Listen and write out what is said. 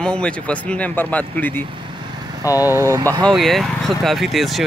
مو چې فصلونه هم برباد کړي دي او بهاو یې ښه کافي تیز شوی.